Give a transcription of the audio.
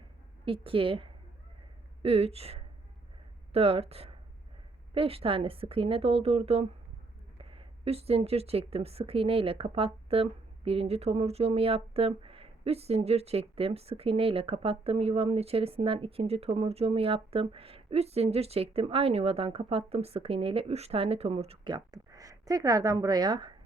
2, 3, 4, 5 tane sık iğne doldurdum. 3 zincir çektim, sık iğne ile kapattım. Birinci tomurcuğumu yaptım. 3 zincir çektim, sık iğne ile kapattım. Yuvamın içerisinden ikinci tomurcuğumu yaptım. 3 zincir çektim, aynı yuvadan kapattım, sık iğne ile 3 tane tomurcuk yaptım. Tekrardan buraya.